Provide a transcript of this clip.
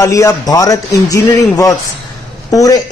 लिया Bharat engineering works पूरे।